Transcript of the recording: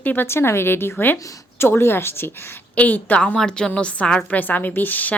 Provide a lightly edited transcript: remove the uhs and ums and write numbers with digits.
দেখতেই পাচ্ছেন আমি রেডি হয়ে চলে আসছি। এই তো আমার জন্য সারপ্রাইজ, আমি বিশ্বাস।